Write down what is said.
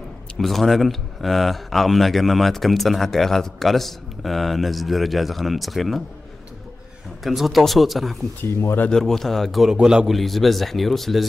ብዝኾነ ግን ዓቕምና ጌርና ማለት ከም ዝጸንሓካ ኢኻ ትቃለስ፣ ነዚ ደረጃ እዚ ከነምጽእ ክኢልና። ከምዚ ክትጠቕስዎ ዝጸናሕኩም እቲ መወዳደሪ ቦታ ጎላጉል እዩ ዝበዝሕ ነይሩ። ስለዚ።